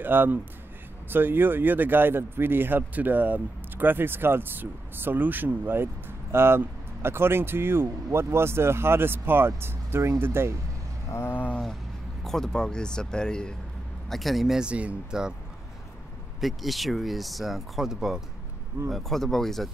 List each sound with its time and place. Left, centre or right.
0.0 s speech: right
11.1 s a sound: left
11.3 s a sound: left
12.2 s speech: centre
14.7 s speech: centre
16.3 s speech: centre